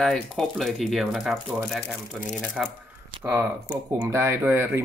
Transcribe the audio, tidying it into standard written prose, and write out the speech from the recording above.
ได้ครบเลยทีเดียวนะครับ ตัว DAC Amp ตัวนี้นะครับ ก็ควบคุมได้ด้วยรี